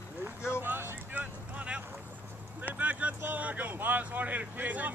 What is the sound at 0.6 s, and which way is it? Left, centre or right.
Vehicle, right.